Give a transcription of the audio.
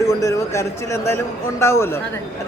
കൊണ്ടുവരുമ്പോൾ കരച്ചിൽ എന്തായാലും ഉണ്ടാവുമല്ലോ.